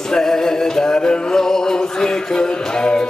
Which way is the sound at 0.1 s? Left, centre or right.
Centre.